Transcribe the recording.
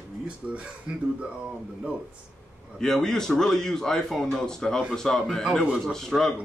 We used to do the notes. Yeah, we used to really use iPhone notes to help us out, man, and it was a struggle.